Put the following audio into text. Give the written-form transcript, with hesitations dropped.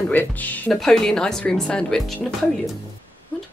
Sandwich. Napoleon ice cream sandwich. Napoleon. What?